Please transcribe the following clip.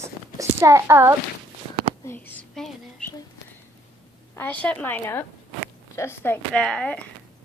Set up. Nice fan, Ashley. I set mine up just like that.